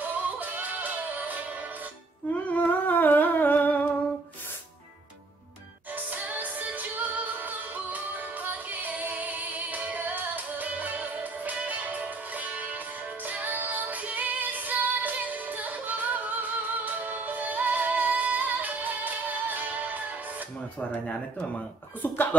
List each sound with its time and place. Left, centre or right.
0.0 s music: right
2.3 s humming: left
5.9 s music: right
22.0 s speech: left